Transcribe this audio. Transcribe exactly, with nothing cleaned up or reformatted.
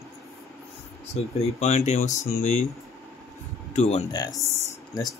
So ఇక్కడ ఈ point ఏమొస్తుంది? Two one dash. Next.